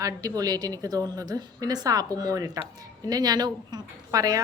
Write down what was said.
അടിപൊളിയായിട്ട് എനിക്ക് തോന്നുന്നത്. പിന്നെ സാപ്പു മോനിട്ടാ. പിന്നെ ഞാൻ പറയാ.